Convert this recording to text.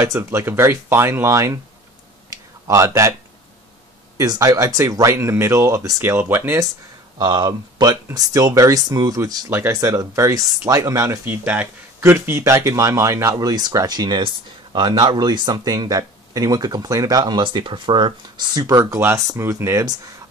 It's like a very fine line that is, I'd say, right in the middle of the scale of wetness, but still very smooth, which, like I said, a very slight amount of feedback. Good feedback in my mind, not really scratchiness, not really something that anyone could complain about unless they prefer super glass smooth nibs.